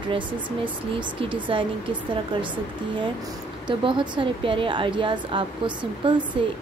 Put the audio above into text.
Dresses में sleeves की designing किस तरह कर सकती हैं। तो बहुत सारे प्यारे आइडियाज़ आपको सिंपल से।